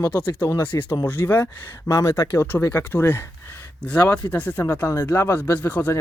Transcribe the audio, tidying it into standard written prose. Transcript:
Motocykl, to u nas jest to możliwe. Mamy takiego człowieka, który załatwi ten system latalny dla Was bez wychodzenia.